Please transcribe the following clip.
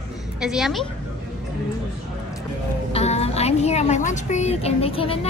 Is it yummy? I'm here on my lunch break and they came in.